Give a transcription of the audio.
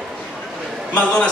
McDonald's.